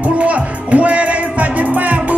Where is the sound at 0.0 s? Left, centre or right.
Right.